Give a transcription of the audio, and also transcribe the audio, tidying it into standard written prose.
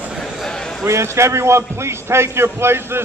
We ask everyone, please take your places.